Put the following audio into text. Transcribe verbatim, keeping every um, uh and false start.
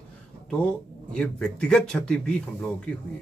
तो ये व्यक्तिगत क्षति भी हम लोगों की हुई है।